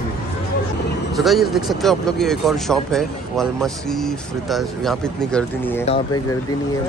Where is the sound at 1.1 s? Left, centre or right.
Centre.